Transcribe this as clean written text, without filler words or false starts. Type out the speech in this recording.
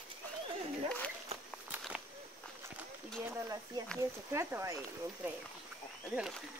Y viéndola así, así en secreto ahí, entre.